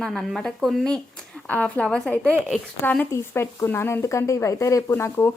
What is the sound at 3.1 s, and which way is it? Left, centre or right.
Speech, left.